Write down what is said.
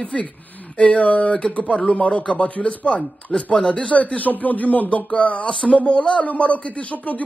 Et quelque part, le Maroc a battu l'Espagne. L'Espagne a déjà été champion du monde. Donc à ce moment-là, le Maroc était champion du